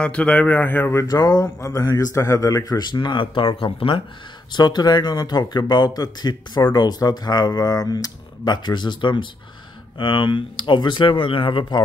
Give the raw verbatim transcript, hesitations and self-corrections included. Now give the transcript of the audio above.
Today we are here with Joe, and he's the head electrician at our company. So today I'm gonna talk about a tip for those that have um, battery systems. Um, obviously, when you have a power